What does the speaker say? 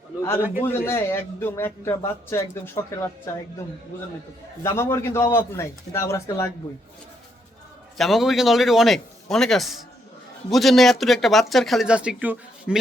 আর বুঝেন নাই, একদম একটা বাচ্চা, একদম শখের বাচ্চা, একদম বুঝেন নাই তো। জামা কাপড় কিন্তু অভাব নাই, কিন্তু আবার আজকে লাগবেই। জামা কাপড় কিন্তু অলরেডি অনেক অনেক আছে, বুঝেন না, এতটুকু একটা বাচ্চার খালি জাস্ট একটু।